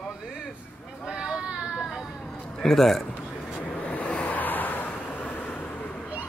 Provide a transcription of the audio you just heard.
Look at that.